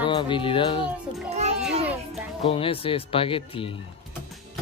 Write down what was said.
Habilidad con ese espagueti.